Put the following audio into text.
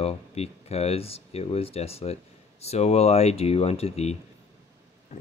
Because it was desolate, so will I do unto thee.